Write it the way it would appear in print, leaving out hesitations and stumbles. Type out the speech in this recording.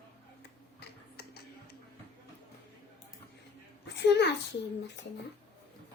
Şunu açayım mesela.